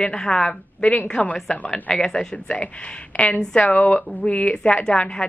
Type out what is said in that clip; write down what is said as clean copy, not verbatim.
They didn't come with someone, I guess I should say. And so we sat down, had